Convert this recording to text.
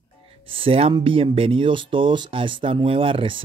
Sean bienvenidos todos a esta nueva receta.